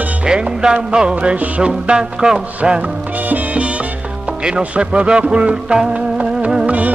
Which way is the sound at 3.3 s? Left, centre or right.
Right.